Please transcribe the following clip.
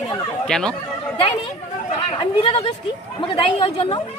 কেন? দেয়নি, আমি বিরোধ গোষ্ঠী, আমাকে দেয়নি ওই জন্য।